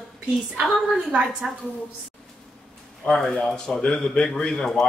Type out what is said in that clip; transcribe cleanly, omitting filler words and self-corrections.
Peace. I don't really like tacos. All right, y'all. So there's a big reason why.